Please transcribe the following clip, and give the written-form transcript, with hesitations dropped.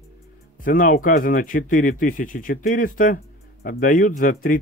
Цена указана 4400, отдают за